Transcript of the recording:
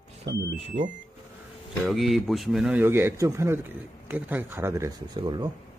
스탑 누르시고, 자, 여기 보시면은 여기 액정 패널도 깨끗하게 갈아드렸어요. 새 걸로.